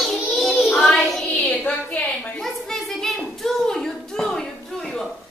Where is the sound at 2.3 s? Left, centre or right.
Centre.